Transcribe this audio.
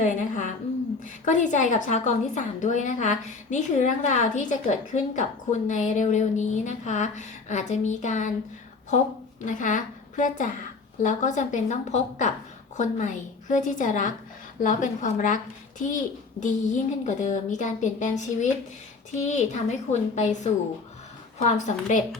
เลยนะคะก็ดีใจกับชาวกองที่ 3 ด้วยนะคะ นี่คือเรื่องราวที่จะเกิดขึ้นกับคุณในเร็วๆนี้นะคะ อาจจะมีการพบนะคะ เพื่อจากแล้วก็จำเป็นต้องพบกับคนใหม่เพื่อที่จะรัก แล้วเป็นความรักที่ดียิ่งขึ้นกว่าเดิม มีการเปลี่ยนแปลงชีวิตที่ทำให้คุณไปสู่ ความสำเร็จ